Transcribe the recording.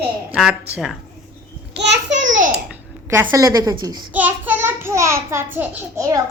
আচ্ছা। ক্যাসেলে। ক্যাসেলে দেখেছিস? ক্যাসেলে ফ্ল্যাট আছে এরকম।